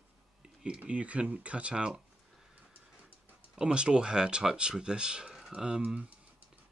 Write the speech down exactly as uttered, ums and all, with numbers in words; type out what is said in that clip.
You, you can cut out almost all hair types with this. Um,